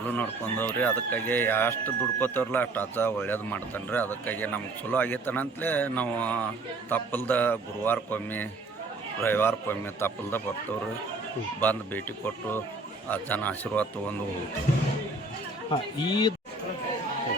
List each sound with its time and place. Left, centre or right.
0.1 s speech: centre
11.6 s speech: centre
15.7 s speech: centre